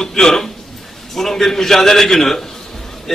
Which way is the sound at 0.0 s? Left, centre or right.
Centre.